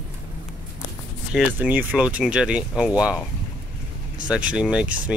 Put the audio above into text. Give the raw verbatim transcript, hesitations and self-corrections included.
Here's the new floating jetty. Oh wow. This actually makes me